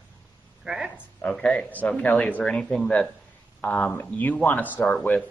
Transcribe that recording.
Correct. Okay, so Kelly, is there anything that you want to start with?